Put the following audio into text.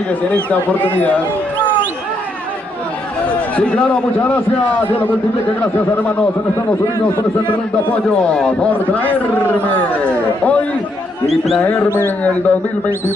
En esta oportunidad. Sí, claro, muchas gracias. Dios lo multiplique. Gracias, hermanos en Estados Unidos, por ese tremendo apoyo, por traerme hoy y traerme en el 2023.